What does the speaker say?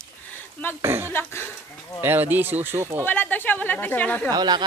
Magtutulak. Pero di susuko. Wala daw siya, wala daw siya. Ah, wala ka.